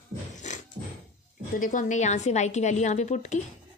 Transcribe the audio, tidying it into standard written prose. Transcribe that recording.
तो देखो हमने यहाँ से y की वैल्यू यहाँ पे पुट की।